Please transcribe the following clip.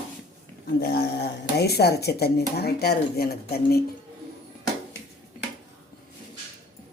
அந்த ரைஸ் அரைச்ச தண்ணி தான் கரெக்டாக இருக்குது எனக்கு தண்ணி.